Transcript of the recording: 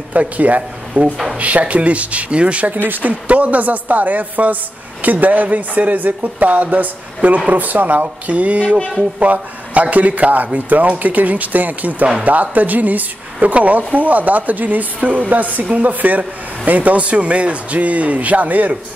Que é o checklist. E o checklist tem todas as tarefas que devem ser executadas pelo profissional que ocupa aquele cargo. Então, o que que a gente tem aqui então? Data de início. Eu coloco a data de início da segunda-feira. Então, se o mês de janeiro